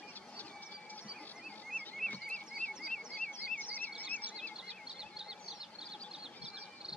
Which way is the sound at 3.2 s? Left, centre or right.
Left.